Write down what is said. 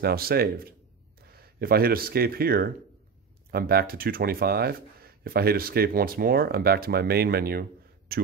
Now saved. If I hit escape here, I'm back to 225. If I hit escape once more, I'm back to my main menu,